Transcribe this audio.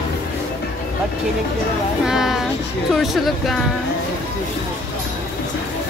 Bak keleklere var. Ha, turşuluk. Ha. Turşuluk.